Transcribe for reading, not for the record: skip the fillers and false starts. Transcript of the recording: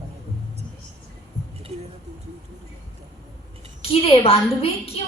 কি রে বান্ধবী, কি?